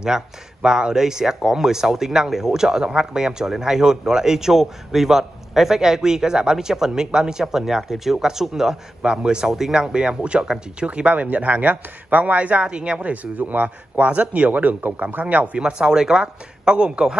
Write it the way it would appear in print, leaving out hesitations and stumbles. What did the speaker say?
Nhạc. Và ở đây sẽ có 16 tính năng để hỗ trợ giọng hát của anh em trở nên hay hơn, đó là Echo, Reverb, Effect EQ, cái giải 30 chép phần mic, 30 chép phần nhạc, thêm chế độ cắt sub nữa và 16 tính năng bên em hỗ trợ căn chỉnh trước khi bác em nhận hàng nhé. Và ngoài ra thì anh em có thể sử dụng qua rất nhiều các đường cổng cắm khác nhau phía mặt sau đây các bác, bao gồm cổng.